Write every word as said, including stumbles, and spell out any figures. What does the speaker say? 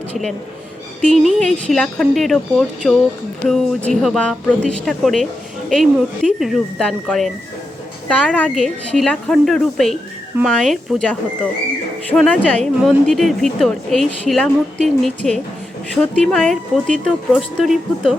ছিলেন। তিনি এই শিলাখণ্ডের ওপর চোখ, ভ্রু, জিহ্বা প্রতিষ্ঠা করে এই মূর্তির রূপদান করেন। তার আগে শিলাখণ্ড রূপেই মায়ের পূজা হতো। শোনা যায়, মন্দিরের ভিতর এই শিলামূর্তির নিচে সতী মায়ের পতিত প্রস্তরীভূত।